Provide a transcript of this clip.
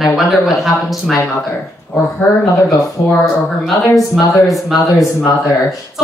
I wonder what happened to my mother, or her mother before, or her mother's mother's mother's mother. It's